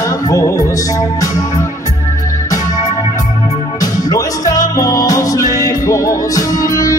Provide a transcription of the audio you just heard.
Voz. No estamos lejos.